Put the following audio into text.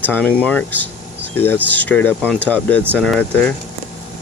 Timing marks. See, that's straight up on top dead center right there.